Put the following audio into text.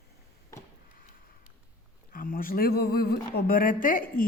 А можливо, ви оберете.